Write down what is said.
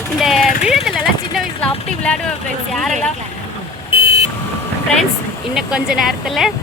இந்த விழுதுலலாம் சின்ன வயசில் அப்படி விளையாடுவேன் ஃப்ரெண்ட்ஸ். யாரெல்லாம் ஃப்ரெண்ட்ஸ், இன்னும் கொஞ்ச நேரத்தில்.